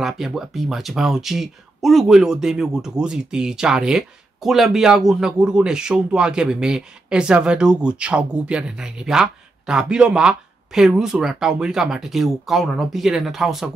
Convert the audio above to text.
လာပြန်ပွဲအပြီးမှာဂျပန်ကိုကြည့်ဥရုဂွေလိုအသင်းမျိုးကိုတကိုးစီတေကြတယ်။ကိုလံဘီယာကို2ဂိုး1ဂိုးနဲ့ရှုံးသွားခဲ့ပေမဲ့အယ်ဆာဗာဒိုကို6ဂိုးပြတ်နိုင်တယ်ဗျာ။ဒါပြီးတော့မှဖယ်ရူးဆိုတာတောင်အမေရိကမှာတကယ်ကိုကောင်းတာနော်။ပြီးခဲ့တဲ့2019